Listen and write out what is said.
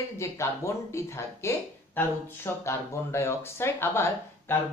যে কার্বনটি থাকে তার উৎস কার্বন ডাই অক্সাইড, আবার।